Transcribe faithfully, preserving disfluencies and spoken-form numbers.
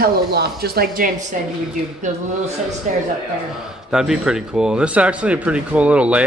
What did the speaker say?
Hello loft, just like James said you would do. Build a little set of stairs up there. That'd be pretty cool. This is actually a pretty cool little layout.